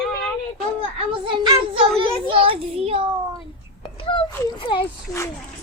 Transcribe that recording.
A możemy to wziąć? To weźmie.